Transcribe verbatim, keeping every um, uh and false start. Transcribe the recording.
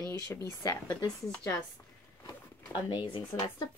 You should be set. But this is just amazing. So that's the